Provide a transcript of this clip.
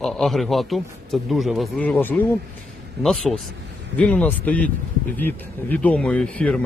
Агрегату, це дуже важливо, насос. Він у нас стоїть від відомої фірми.